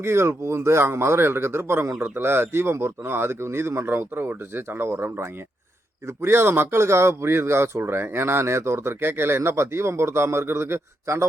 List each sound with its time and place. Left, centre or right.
0.0 s a man's voice: right